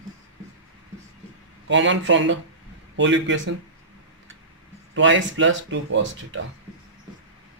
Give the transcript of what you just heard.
Common from the whole equation, twice plus 2 cos theta.